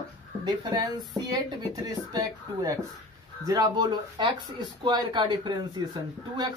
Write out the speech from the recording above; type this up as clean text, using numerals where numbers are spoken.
Differentiate with respect to x। जरा बोलो, x square का डिफरेंशिएशन 2x।